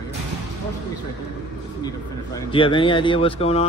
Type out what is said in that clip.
Do you have any idea what's going on?